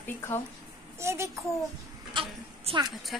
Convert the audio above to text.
दिखाओ। ये देखो। अच्छा। अच्छा।